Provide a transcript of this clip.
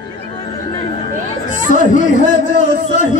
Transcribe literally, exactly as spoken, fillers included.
सही है जो सही।